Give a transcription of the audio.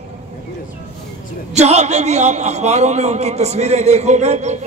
जहां पे भी आप अखबारों में उनकी तस्वीरें देखोगे।